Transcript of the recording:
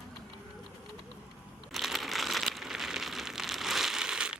(no speech)